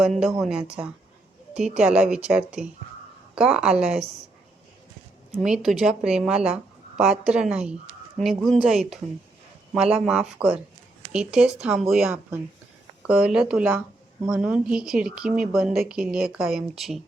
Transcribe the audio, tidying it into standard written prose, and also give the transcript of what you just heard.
बंद होण्याचा. ती त्याला विचारते, का आलायस? मी तुझ्या प्रेमाला पात्र नाही. निघून जा इथून. मला माफ कर. इथेच थांबूया आपण. कळलं तुला? म्हणून ही खिडकी मी बंद केलीय कायमची.